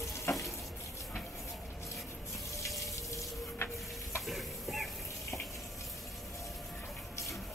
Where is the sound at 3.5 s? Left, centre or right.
Left.